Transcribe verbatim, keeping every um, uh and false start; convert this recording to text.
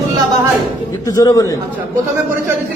বাহারি। একটু জোরে বলেন। আচ্ছা, প্রথমে পরিচয় দিচ্ছি।